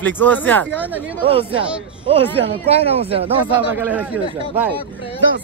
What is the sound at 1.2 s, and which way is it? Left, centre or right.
Speech, centre.